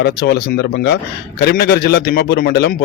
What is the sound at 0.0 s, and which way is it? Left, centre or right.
Speech, left.